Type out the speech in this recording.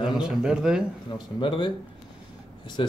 Tenemos en verde. Tenemos en verde. Este